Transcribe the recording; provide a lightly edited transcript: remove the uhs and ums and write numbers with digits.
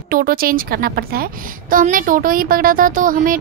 टोटो change करना पड़ता है। तो हमने टोटो ही पकड़ा था, तो हमें।